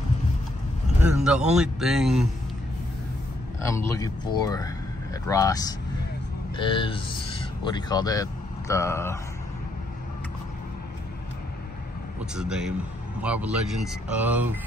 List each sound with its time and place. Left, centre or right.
1.0 s speech: centre
3.6 s speech: centre
12.4 s speech: centre